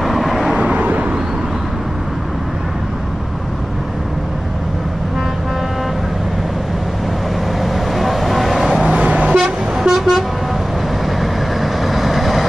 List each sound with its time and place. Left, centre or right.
0.0 s vehicle: centre
0.6 s vehicle: right
7.6 s vehicle: centre
8.8 s vehicle: right
9.8 s vehicle: centre
11.6 s vehicle: centre